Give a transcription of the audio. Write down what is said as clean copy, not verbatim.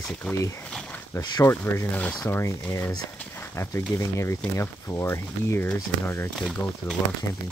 Basically, the short version of the story is, after giving everything up for years in order to go to the World Championship.